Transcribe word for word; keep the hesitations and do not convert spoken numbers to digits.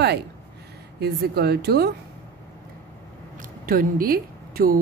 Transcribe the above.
Five is equal to twenty two.